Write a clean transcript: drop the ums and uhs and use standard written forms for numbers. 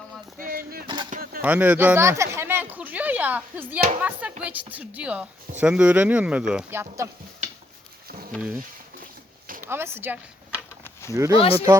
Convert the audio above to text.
Hani Eda ne? Ya zaten hemen kuruyor ya. Hızlı yapmazsak böyle çıtır diyor. Sen de öğreniyor musun Eda? Yaptım. İyi. Ama sıcak. Görüyor musun? Tam.